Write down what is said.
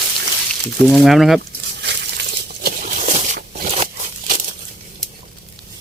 จูงงามๆนะครับ